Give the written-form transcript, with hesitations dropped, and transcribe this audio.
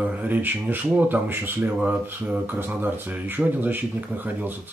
Речи не шло. Там еще слева от краснодарца еще один защитник находился.